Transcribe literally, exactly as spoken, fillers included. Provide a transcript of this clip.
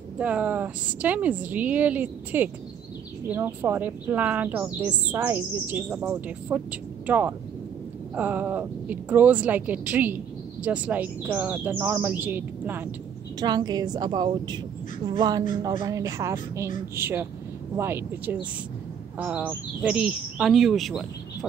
The stem is really thick, you know, for a plant of this size, which is about a foot tall. Uh, it grows like a tree, just like uh, the normal jade plant. Trunk is about one or one and a half inch uh, wide, which is uh, very unusual for